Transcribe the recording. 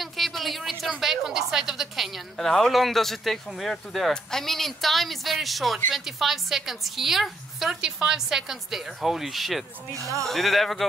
Cable, you return back on this side of the canyon. And how long does it take from here to there? I mean, in time is very short. 25 seconds here, 35 seconds there. Holy shit. Did it ever go